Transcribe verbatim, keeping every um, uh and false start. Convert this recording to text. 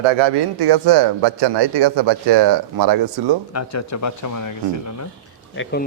এটা গাভিন, ঠিক আছে, বাচ্চা নাই, ঠিক আছে, বাচ্চা মারা গেছিল। আচ্ছা আচ্ছা, বাচ্চা মারা গেছিল না? এখন।